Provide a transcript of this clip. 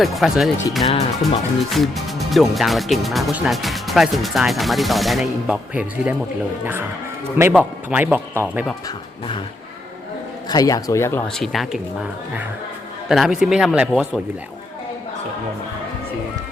กิดใครสนใจจะฉีดหน้า คุณหมอคนนี้คือโด่งดังและเก่งมาก เพราะฉะนั้นใครสนใจสามารถติดต่อได้ใน inbox เพจที่ได้หมดเลยนะคะ ไม่บอกไม่บอกต่อไม่บอกผ่านนะคะ ใครอยากสวยอยากหล่อฉีดหน้าเก่งมากนะคะ แต่หน้าพี่ซิไม่ทำอะไรเพราะว่าสวยอยู่แล้ว สวยงามซี่